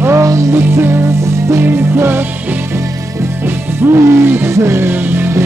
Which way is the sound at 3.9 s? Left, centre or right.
Right.